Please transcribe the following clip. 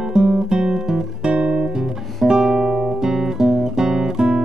(no speech)